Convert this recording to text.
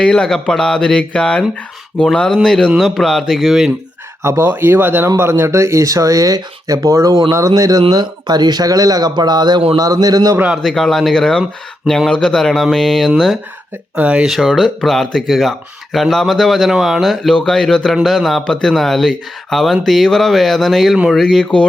അകപ്പെടാതിരിക്കാൻ ഉണർന്നിരുന്ന് പ്രാർത്ഥിക്കുവിൻ. അപ്പോൾ ഈ വചനം പറഞ്ഞിട്ട് ഈശോയെ എപ്പോഴും ഉണർന്നിരുന്ന്, പരീക്ഷകളിൽ അകപ്പെടാതെ ഉണർന്നിരുന്ന് പ്രാർത്ഥിക്കാനുള്ള അനുഗ്രഹം ഞങ്ങൾക്ക് തരണമേ എന്ന് ഈശോയോട് പ്രാർത്ഥിക്കുക. രണ്ടാമത്തെ വചനമാണ് ലൂക്ക 22:44. അവൻ തീവ്ര വേദനയിൽ മുഴുകി.